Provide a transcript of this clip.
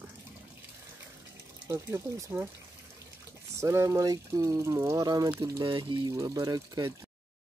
Oke, Bapak semua. Assalamualaikum warahmatullahi wabarakatuh.